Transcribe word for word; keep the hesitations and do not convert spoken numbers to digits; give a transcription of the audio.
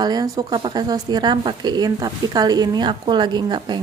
Kalian suka pakai saus tiram, pakein, tapi kali ini aku lagi nggak pengen.